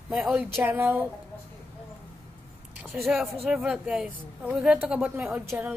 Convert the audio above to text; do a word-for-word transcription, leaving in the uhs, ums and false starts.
My old channel. So sorry, sorry for that, guys. We're gonna talk about my old channel.